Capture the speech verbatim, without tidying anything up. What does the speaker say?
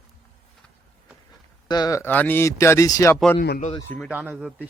तर आणि त्या दिवशी आपण म्हणलो होतो सिमेंट आणायचं, ते.